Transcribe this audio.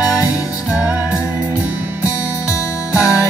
Each night.